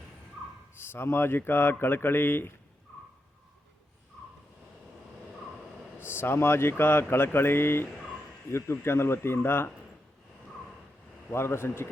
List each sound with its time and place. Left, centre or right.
0.8 s speech: left
6.0 s speech: left
11.3 s speech: left